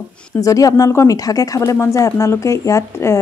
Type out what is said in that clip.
যদি আপোনালোকৰ মিঠাকৈ খাবলৈ মন যায়, আপোনালোকে ইয়াত।